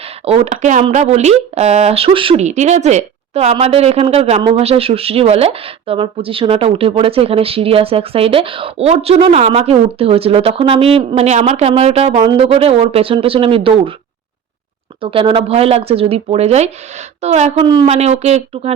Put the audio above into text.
ওটাকে আমরা বলি সুরসুরি, ঠিক আছে? তো আমাদের এখানকার গ্রাম্য ভাষায় সুরসুরি বলে। তো আমার পুচি সোনাটা উঠে পড়েছে, এখানে সিঁড়ি আছে এক সাইডে, ওর জন্য না আমাকে উঠতে হয়েছিল। তখন আমি মানে আমার ক্যামেরাটা বন্ধ করে ওর পেছন পেছন আমি দৌড়, তো কেননা ভয় লাগছে যদি পড়ে যায়। তো এখন মানে ওকে একটুখানি।